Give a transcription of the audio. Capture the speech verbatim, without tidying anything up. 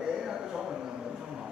Cái số mình.